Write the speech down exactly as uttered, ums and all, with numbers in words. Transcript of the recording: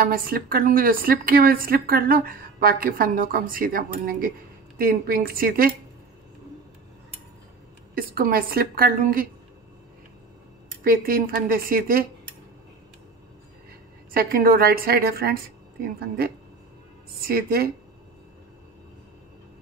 मैं स्लिप कर लूँगी, जो स्लिप किए हुए स्लिप कर लो, बाकी फंदों को हम सीधा बुन लेंगे। तीन पिंक सीधे, इसको मैं स्लिप कर लूँगी, फिर तीन फंदे सीधे, सेकंड और राइट साइड है फ्रेंड्स, तीन फंदे सीधे।